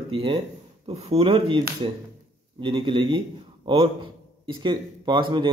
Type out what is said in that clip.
है तो फूलहर झील से ये निकलेगी और इसके पास में।